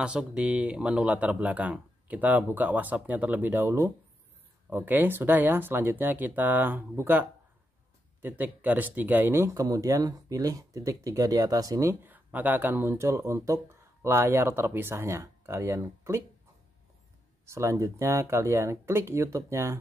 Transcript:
Masuk di menu latar belakang. Kita buka WhatsApp-nya terlebih dahulu. Oke, sudah ya. Selanjutnya kita buka titik garis tiga ini, kemudian pilih titik tiga di atas ini, maka akan muncul untuk layar terpisahnya. Kalian klik. Selanjutnya kalian klik YouTube-nya.